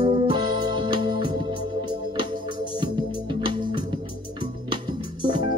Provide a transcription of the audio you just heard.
(no speech)